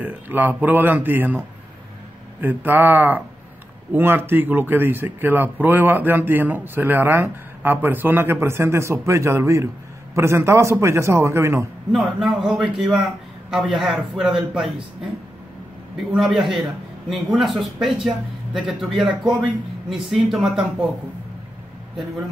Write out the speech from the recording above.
La prueba de antígeno, está un artículo que dice que las pruebas de antígeno se le harán a personas que presenten sospecha del virus. ¿Presentaba sospecha esa joven que vino? No, una joven que iba a viajar fuera del país, ¿eh? Una viajera. Ninguna sospecha de que tuviera COVID, ni síntomas tampoco. De ninguna.